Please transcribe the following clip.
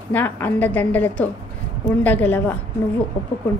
నా అండదండలతో ఉండగలవా? నువ్వు ఒప్పుకుంటే.